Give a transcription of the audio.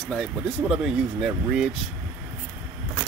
Night, but this is what I've been using, that Ridge.